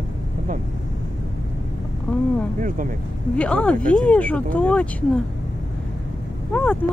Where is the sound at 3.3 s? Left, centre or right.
Centre.